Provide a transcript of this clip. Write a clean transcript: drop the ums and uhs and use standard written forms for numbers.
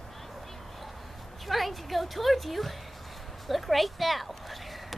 Trying to go towards you. Look right now.